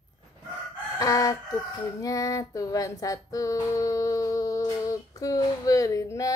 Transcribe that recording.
Aku punya tuan satu, ku beri.